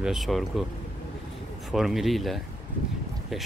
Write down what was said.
Ve sorgu formülüyle.